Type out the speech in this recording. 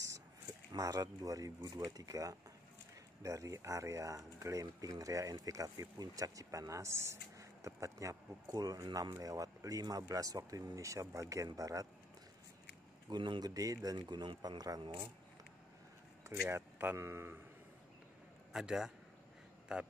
Maret 2023 dari area glamping Rea NVKP Puncak Cipanas, tepatnya pukul 6.15 waktu Indonesia bagian Barat. Gunung Gede dan Gunung Pangrango kelihatan ada, tapi